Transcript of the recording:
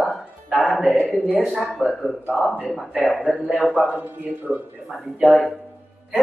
Đã để cái ghế sát bờ tường đó để mà trèo lên leo qua bên kia tường để mà đi chơi. Thế.